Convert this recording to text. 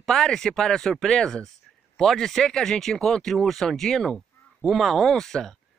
Prepare-se para surpresas. Pode ser que a gente encontre um urso andino, uma onça.